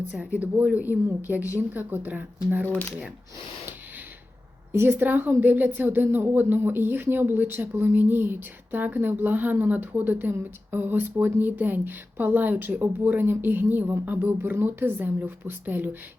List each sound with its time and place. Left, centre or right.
0.1 s a woman's voice: centre
4.7 s a woman's voice: right